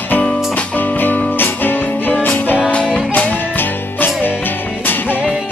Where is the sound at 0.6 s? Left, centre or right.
Left.